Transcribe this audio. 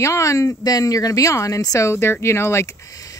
On, then you're going to be on. And so they're, you know, like.